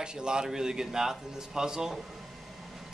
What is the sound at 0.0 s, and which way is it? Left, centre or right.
A man's voice, right.